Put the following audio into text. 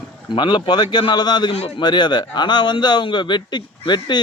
மண்ணில் புதைக்கிறனால தான் அதுக்கு மரியாதை. ஆனால் வந்து அவங்க வெட்டி வெட்டி.